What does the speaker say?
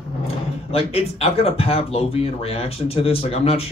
Like, I've got a Pavlovian reaction to this. Like, I'm not sure.